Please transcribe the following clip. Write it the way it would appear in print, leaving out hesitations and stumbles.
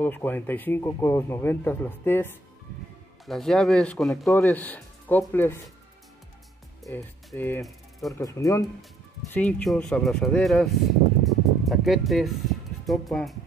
Codos 45, codos 90, las T's, las llaves, conectores, coples, tuercas unión, cinchos, abrazaderas, taquetes, estopa.